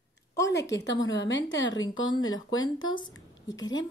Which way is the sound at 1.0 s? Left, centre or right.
Left.